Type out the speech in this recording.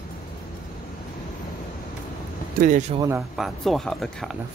堆叠之后呢，把做好的卡呢。